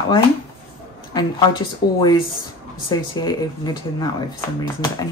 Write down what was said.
Way. And I just always associate opening a tin that way for some reason. But anyway.